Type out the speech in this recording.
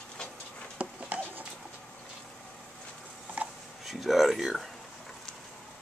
She's out of here.